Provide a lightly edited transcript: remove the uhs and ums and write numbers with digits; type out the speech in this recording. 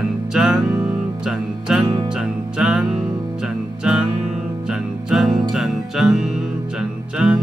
짠, 짠, 짠, 짠, 짠, 짠, 짠, 짠, 짠, 짠, 짠, 짠, 짠.